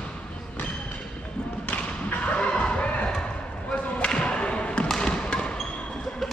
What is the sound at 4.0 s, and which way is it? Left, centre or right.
Basketball bounce, left.